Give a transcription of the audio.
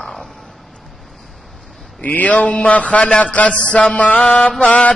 یوم خلق السماوات۔